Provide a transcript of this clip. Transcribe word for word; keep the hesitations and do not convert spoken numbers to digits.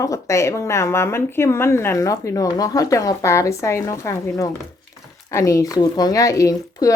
เฮาก็แตะเบิ่งน้ำว่ามันเค็มมันนั่นเนาะพี่น้องเนาะเฮาจังเอาปลาไปใส่เนาะค่ะพี่น้อง อันนี้สูตรของย่าเองเพื่อ